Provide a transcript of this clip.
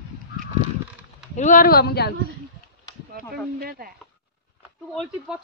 ରୁହ ରୁହ, ମୁଁ ଯାଉଛି। ତୁ ଓଲଟି।